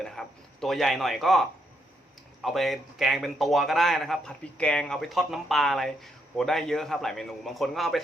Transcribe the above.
นะครับ ตัวใหญ่หน่อยก็ เอาไปแกงเป็นตัวก็ได้นะครับ ผัดพริกแกงเอาไปทอดน้ำปลาอะไรโหได้เยอะครับหลายเมนู บางคนก็เอาไป